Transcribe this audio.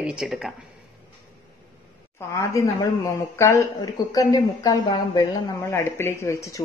വേവിച്ചെടുക്കാം. അപ്പോൾ ആദ്യം നമ്മൾ ഒരു കുക്കറിന്റെ മുക്കാൽ ഭാഗം വെള്ളം നമ്മൾ അടുപ്പിലേക്ക് വെച്ച്.